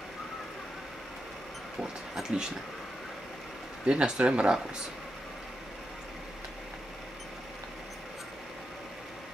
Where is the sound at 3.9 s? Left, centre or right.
Right.